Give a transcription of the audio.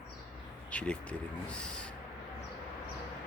Çileklerimiz.